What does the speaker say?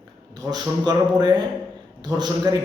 ধর্ষণ করার পরে ধর্ষণকারী।